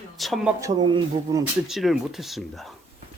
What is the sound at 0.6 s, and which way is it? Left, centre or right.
Speech, centre.